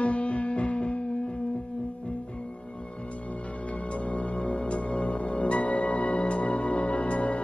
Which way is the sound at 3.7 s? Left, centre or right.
Left.